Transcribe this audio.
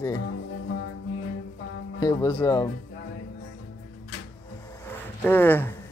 It was.